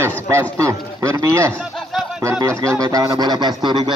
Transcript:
Pass to Hermias. Hermias ngayon may tangan ng bola, pass to Riga.